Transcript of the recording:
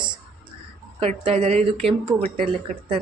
ಕಟ್ತಾ ಇದ್ದಾರೆ. ಇದು ಕೆಂಪು ಬಟ್ಟೆಯಲ್ಲಿ ಕಟ್ತಾರೆ.